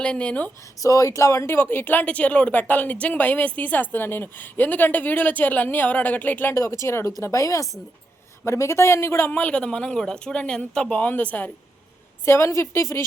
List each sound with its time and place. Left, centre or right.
0.0 s speech: centre
0.8 s a woman's voice: left
6.5 s a woman's voice: left
9.3 s a woman's voice: centre
12.2 s speech: left